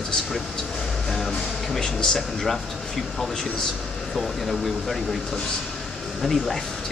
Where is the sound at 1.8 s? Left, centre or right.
Centre.